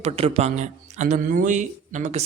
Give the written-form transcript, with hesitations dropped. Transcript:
பட்டிருப்பாங்க. அந்த நோய் நமக்கு.